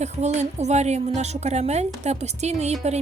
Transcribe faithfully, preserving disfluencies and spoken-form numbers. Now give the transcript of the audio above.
Хвилин уварюємо нашу карамель та постійно її перемішуємо.